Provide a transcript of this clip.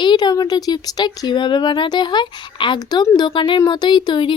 এই টমেটো চিপসটা কীভাবে বানাতে হয়, একদম দোকানের মতোই তৈরি।